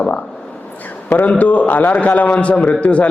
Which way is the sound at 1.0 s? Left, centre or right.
Left.